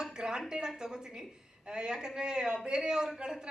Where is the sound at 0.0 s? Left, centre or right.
Centre.